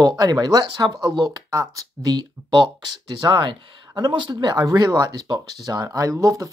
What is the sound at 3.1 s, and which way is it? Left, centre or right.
Speech, right.